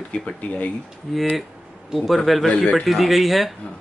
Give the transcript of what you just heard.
की पट्टी आएगी, ये ऊपर वेलवेट की पट्टी दी गई है।